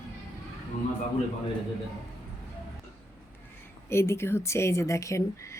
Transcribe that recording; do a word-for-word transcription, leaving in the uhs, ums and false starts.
এইদিকে হচ্ছে এই যে দেখেন।